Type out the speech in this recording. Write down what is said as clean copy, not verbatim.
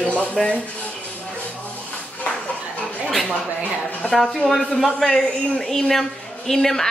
Mukbang. Ain't no mukbang happening. I thought you wanted some mukbang, eating them.